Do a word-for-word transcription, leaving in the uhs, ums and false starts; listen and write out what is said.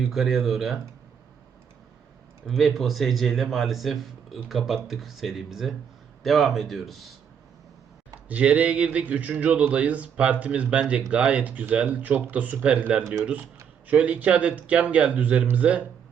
Yukarıya doğru. Vepo S C ile maalesef kapattık serimizi. Devam ediyoruz. J R'ye girdik. Üçüncü odadayız. Partimiz bence gayet güzel. Çok da süper ilerliyoruz. Şöyle iki adet gem geldi üzerimize.